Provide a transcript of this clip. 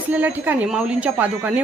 असलेल्या ठिकाणी माऊलींच्या पादुका.